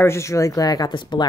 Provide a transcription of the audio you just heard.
I was just really glad I got this bolero.